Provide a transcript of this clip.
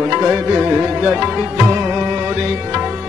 ગરજત જોરે.